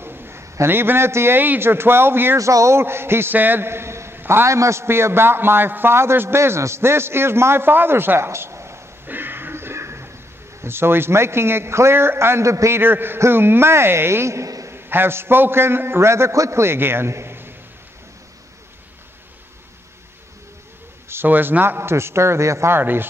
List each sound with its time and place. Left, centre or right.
0.0 s a man's voice: right
2.3 s a man's voice: right
4.2 s a sound: right
4.5 s a man's voice: right
8.3 s a sound: right
9.0 s a sound: right
10.6 s a man's voice: right
12.7 s a man's voice: right
14.7 s a man's voice: right
21.1 s a man's voice: right
22.7 s a man's voice: right